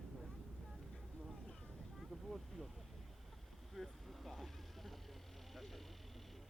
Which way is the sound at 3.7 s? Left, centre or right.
Centre.